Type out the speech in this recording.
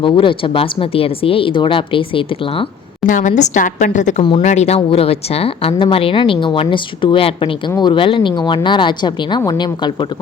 ஊற வச்ச பாஸ்மதி அரிசியை இதோட அப்படியே சேர்த்துக்கலாம். நான் வந்து ஸ்டார்ட் பண்ணுறதுக்கு முன்னாடி தான் ஊற வச்சேன். அந்த மாதிரினா நீங்கள் 1:2 ஆட் பண்ணிக்கோங்க. ஒரு வேளை நீங்கள் 1 hour ஆச்சு அப்படின்னா 1.75 போட்டுக்கோங்க.